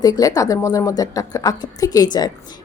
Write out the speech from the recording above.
দেখলে তাদের মনের মধ্যে একটা আক্ষেপ থেকেই যায়।